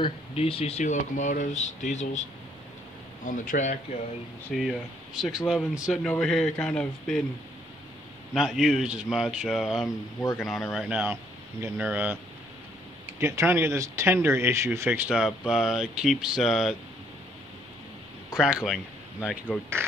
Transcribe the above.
DCC locomotives, diesels on the track. You can see 611 sitting over here, kind of been not used as much. I'm working on her right now. I'm getting her, trying to get this tender issue fixed up. It keeps crackling, like it go.